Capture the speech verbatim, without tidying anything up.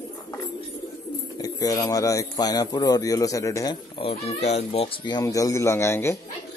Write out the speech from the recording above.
एक पेयर हमारा एक पाइनएप्पल और येलो साइडेड है और इनका बॉक्स भी हम जल्दी लगाएंगे।